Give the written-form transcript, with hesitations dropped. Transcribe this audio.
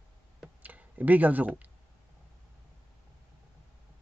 Et b égale 0.